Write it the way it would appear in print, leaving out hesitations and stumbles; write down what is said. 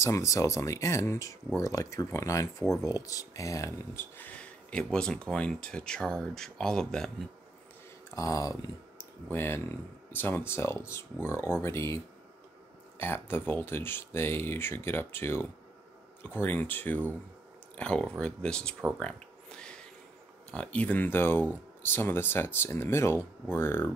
Some of the cells on the end were like 3.94 volts, and it wasn't going to charge all of them when some of the cells were already at the voltage they should get up to, according to however this is programmed. Even though some of the sets in the middle were